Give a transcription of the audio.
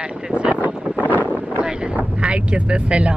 Ertesi. Böyle. Herkese selam.